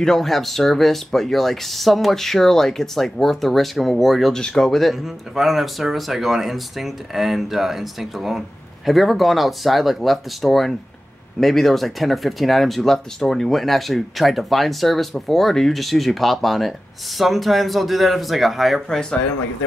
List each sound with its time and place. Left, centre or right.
0.0 s speech: centre
4.3 s speech: centre
4.6 s speech: centre
18.9 s speech: centre